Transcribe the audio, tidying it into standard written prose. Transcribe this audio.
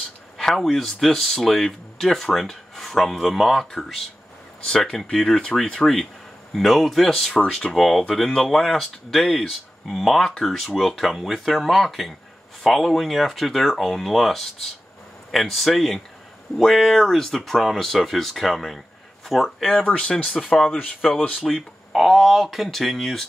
How is this slave different from the mockers? 2 Peter 3:3, Know this, first of all, that in the last days mockers will come with their mocking, following after their own lusts, and saying, Where is the promise of his coming? For ever since the fathers fell asleep, all continues